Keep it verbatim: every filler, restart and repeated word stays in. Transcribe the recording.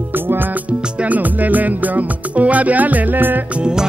Ụwa bịanụ lele ndị ọma, ụwa bịa lelee. Ụwa.